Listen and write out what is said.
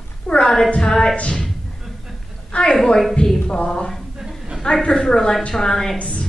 We're out of touch. I avoid people. I prefer electronics.